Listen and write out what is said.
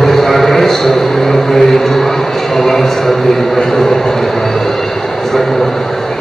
Public Library, so if you want to pay inshallah, it's at the Vancouver Public Library. Jazakallah.